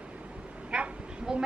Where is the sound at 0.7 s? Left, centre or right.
Right.